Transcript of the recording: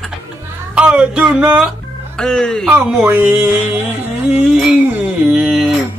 Aduna. Ay. Amoy.